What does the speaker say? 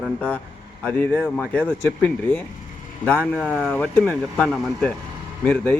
అది ఇదే మాకేదో చెప్పిండ్రి, దాన్ని బట్టి మేము చెప్తున్నాం అంతే. మీరు.